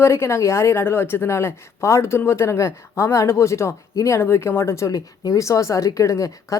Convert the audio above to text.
வரைக்கும் நாங்கள் யாரையும் நடுவில் வச்சதுனால பாடு துன்பத்தை நாங்கள் ஆமாம் அனுபவிச்சிட்டோம், இனி அனுபவிக்க மாட்டோம்னு சொல்லி நீ விசுவாசம் அறிக்கையிடுங்க.